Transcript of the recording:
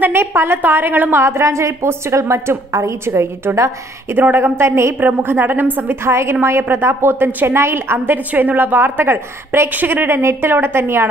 തന്നെ പല താരങ്ങളും ആദരാഞ്ജലി പോസ്റ്റുകൾ മറ്റും അറിയിച്ചു കഴിഞ്ഞിട്ടുണ്ട്. ഇതിനോടകം തന്നെ പ്രമുഖ നടനും സംവിധായകനുമായ പ്രതാപ് പോത്തൻ ചെന്നൈയിൽ അന്തരിച്ചു എന്നുള്ള വാർത്തകൾ പ്രേക്ഷകരുടെ ഞെട്ടലോടെ തന്നെയാണ്.